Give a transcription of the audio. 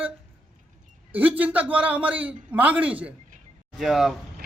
હિતચિંતક દ્વારા અમારી માંગણી છે. જ.